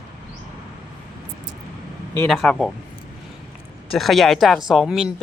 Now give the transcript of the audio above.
นี่นะครับผม จะขยายจาก 2 มิล